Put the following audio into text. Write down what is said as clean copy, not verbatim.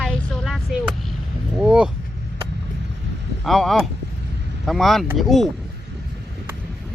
โซลาร์เซลล์ โอ้ เอาทำงานอย่าอู้